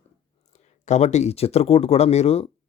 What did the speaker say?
కాబట్టి ఈ చిత్రకూట్ కూడా మీరు